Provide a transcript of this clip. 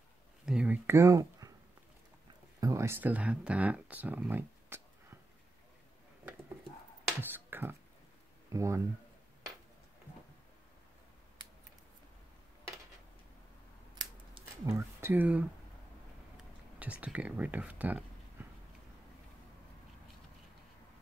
There we go. Oh, I still had that, so I might just cut one or two just to get rid of that.